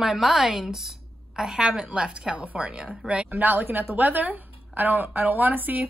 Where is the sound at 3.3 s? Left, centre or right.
Right.